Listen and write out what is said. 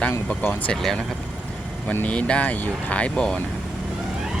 ตั้งอุปกรณ์เสร็จแล้วนะครับ วันนี้ได้อยู่ท้ายบ่อนะครับ